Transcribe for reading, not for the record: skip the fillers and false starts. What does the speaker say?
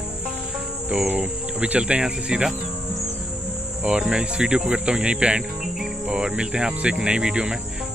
तो अभी चलते हैं यहाँ से सीधा, और मैं इस वीडियो को करता हूँ यहीं पे एंड, और मिलते हैं आपसे एक नई वीडियो में।